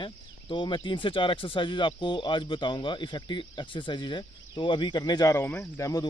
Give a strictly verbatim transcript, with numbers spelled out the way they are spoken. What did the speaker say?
तो मैं तीन से चार एक्सरसाइजेज आपको आज बताऊंगा, इफेक्टिव एक्सरसाइजेज है। तो अभी करने जा रहा हूँ मैं, डेमो।